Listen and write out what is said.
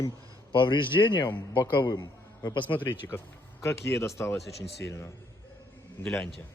Повреждением боковым. Вы посмотрите, как ей досталось очень сильно. Гляньте.